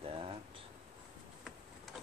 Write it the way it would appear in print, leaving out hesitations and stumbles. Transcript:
That.